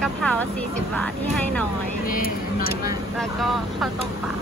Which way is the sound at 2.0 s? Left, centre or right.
Left.